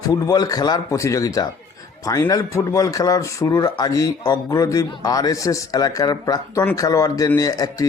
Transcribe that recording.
Football খেলার প্রতিযোগিতা। Final football খেলার শুরুর আগেই অগ্রদ্বীপ আরএসএস এলাকার প্রাক্তন খেলোয়াড়দের নিয়ে একটি